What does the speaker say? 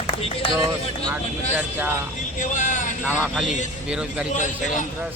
जो स्मार्ट मीटरच्या नावाखाली बेरोजगारीचं षडयंत्र.